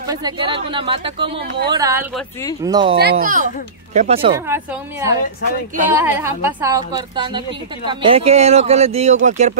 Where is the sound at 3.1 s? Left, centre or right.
Right.